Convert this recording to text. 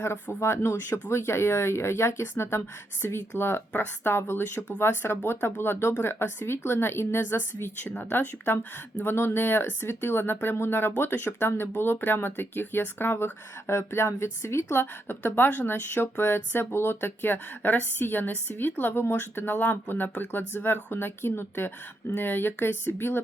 Ну, щоб ви якісно там світло проставили, щоб у вас робота була добре освітлена і не засвічена, да, щоб там воно не світило напряму на роботу, щоб там не було прямо таких яскравих плям від світла. Тобто бажано, щоб це було таке розсіяне світло. Ви можете на лампу, наприклад, зверху накинути якесь біле.